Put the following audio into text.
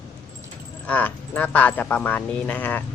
หน้าตาจะประมาณนี้นะฮะ